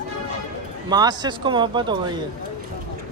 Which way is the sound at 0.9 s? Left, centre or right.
Centre.